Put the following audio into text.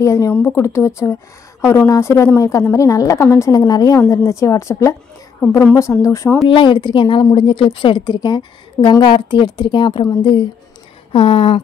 அது நீ ரொம்ப கொடுத்து வச்ச, அவர் ஒன்று ஆசீர்வாதம் பண்ணியிருக்க. அந்த மாதிரி நல்ல கமெண்ட்ஸ் எனக்கு நிறைய வந்துருந்துச்சு வாட்ஸ்அப்பில். ரொம்ப ரொம்ப சந்தோஷம். எல்லாம் எடுத்திருக்கேன், என்னால் முடிஞ்ச கிளிப்ஸ் எடுத்திருக்கேன். கங்கா ஆர்த்தி எடுத்திருக்கேன். அப்புறம் வந்து.